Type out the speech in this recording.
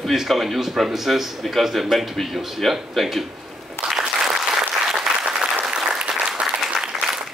Please come and use premises because they're meant to be used. Yeah, thank you.